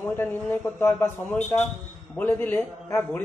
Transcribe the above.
সময়টা নির্ণয় করতে হয় বা সময়টা বলে দিলে, হ্যাঁ, ঘড়ি।